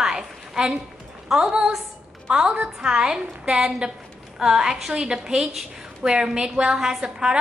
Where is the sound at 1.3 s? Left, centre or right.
Centre.